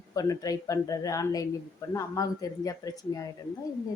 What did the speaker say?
பண்ண ட்ரை பண்ணுறாரு. ஆன்லைன்லேயே புக் பண்ண அம்மாவுக்கு தெரிஞ்சால் பிரச்சனை ஆகிடும் தான். இல்லை.